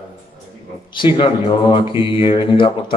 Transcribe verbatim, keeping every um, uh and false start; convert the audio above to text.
Al equipo. Sí, claro, yo aquí he venido a aportar.